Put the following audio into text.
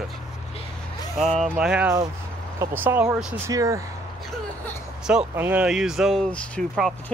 I have a couple sawhorses here, so I'm gonna use those to prop the